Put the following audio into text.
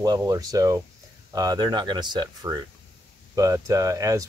Level or so, they're not going to set fruit. But as